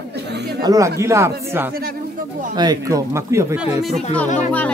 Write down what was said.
Allora, Ghilarza, ecco, ma qui avete proprio...